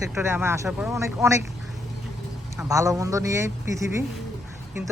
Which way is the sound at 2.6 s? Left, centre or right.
Centre.